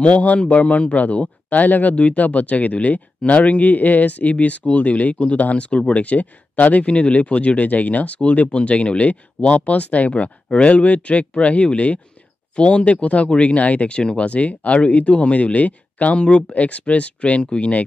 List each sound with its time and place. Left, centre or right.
0.0 s speech: left